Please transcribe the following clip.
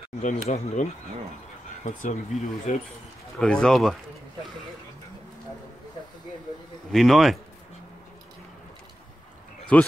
Deine Sachen drin? Ja. Kannst du ja im Video selbst. Wie sauber. Wie neu. So ist.